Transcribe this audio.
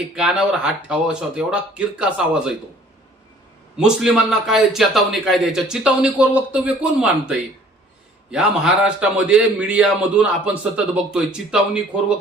कानावर हात ठेवावा होता, एवढा किरकास आवाज आहे तो. मुस्लिमांना काय चेतावणी काय द्यायच्या? चितावणीखोर वक्तव्य कोण मानतंय? या महाराष्ट्रामध्ये मीडियामधून आपण सतत बघतोय चितावणीखोर.